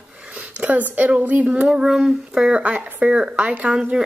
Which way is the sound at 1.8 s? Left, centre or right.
Centre.